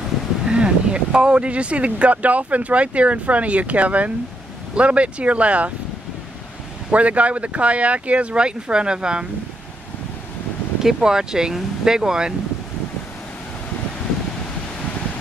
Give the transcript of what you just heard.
And here, oh, did you see the dolphins right there in front of you, Kevin? A little bit to your left. Where the guy with the kayak is, right in front of him. Keep watching. Big one.